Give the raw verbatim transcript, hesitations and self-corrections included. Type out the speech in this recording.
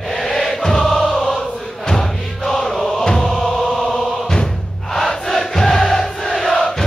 栄光をつかみ取ろう。熱く強く。